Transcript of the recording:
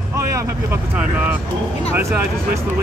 Oh yeah, I'm happy about the time. I said I just wish the